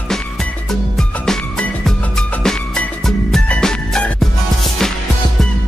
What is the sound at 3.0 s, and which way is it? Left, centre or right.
Music, centre.